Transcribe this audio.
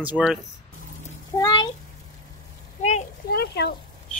Worth. Can I help?